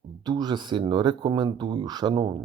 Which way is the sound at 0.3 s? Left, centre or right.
Centre.